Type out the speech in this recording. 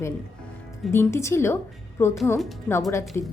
দিনটি ছিল প্রথম নবরাত্রির।